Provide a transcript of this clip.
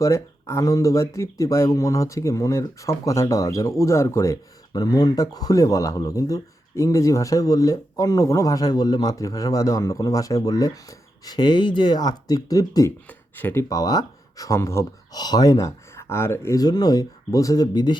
করে? আনন্দ পায়, তৃপ্তি পায় এবং মনে হচ্ছে কি মনের সব কথাটা যেন উজাড় করে, মানে মনটা খুলে বলা হলো। কিন্তু ইংরেজি ভাষায় বললে, অন্য কোনো ভাষায় বললে, মাতৃভাষা বাদে অন্য কোনো ভাষায় বললে সেই যে আত্মিক তৃপ্তি সেটি পাওয়া সম্ভব হয় না। আর এজন্যই বলছে যে বিদেশি।